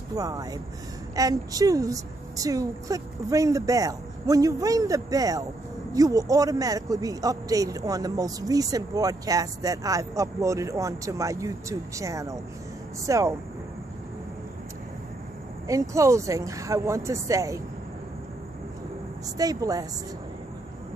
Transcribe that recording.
Subscribe and choose to click ring the bell. When you ring the bell, you will automatically be updated on the most recent broadcast that I've uploaded onto my YouTube channel. So, in closing, I want to say, stay blessed.